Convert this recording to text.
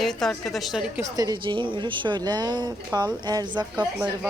Evet arkadaşlar, ilk göstereceğim ürün şöyle pal erzak kapları var.